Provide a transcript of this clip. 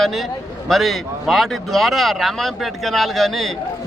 కానీ మరి వాటి ద్వారా రామాయంపేట కెనాల్ కానీ.